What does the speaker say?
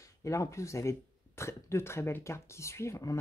Et là, en plus, vous avez deux très belles cartes qui suivent. On